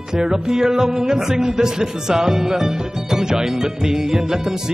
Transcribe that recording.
Clear up your lung and sing this little song. Come join with me and let them see.